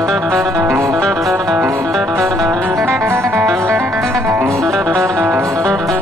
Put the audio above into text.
(no speech)